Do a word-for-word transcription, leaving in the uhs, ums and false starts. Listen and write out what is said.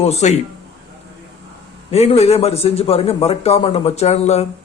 தோசை. நீங்களும் இதே மாதிரி செஞ்சு பாருங்க. மறக்காம நம்ம சேனலை.